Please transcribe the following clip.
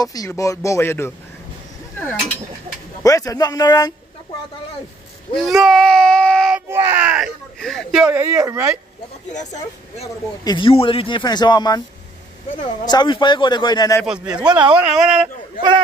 Feel about what you do? Wait, so nothing no wrong? It's a part of life. No, boy! Yo, you hear him, right? You gonna kill yourself? If you would do it in your friends, one man. So which part you go, they go in the first place? Hold on, hold on, hold on, hold on.